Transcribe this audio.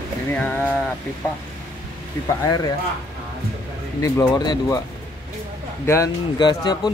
Ini pipa air ya. Ini blowernya dua. Dan gasnya pun